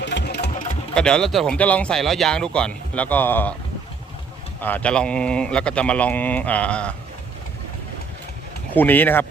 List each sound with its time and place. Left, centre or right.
0.0 s sewing machine: left
0.9 s speech: centre
4.6 s speech: centre
8.7 s speech: centre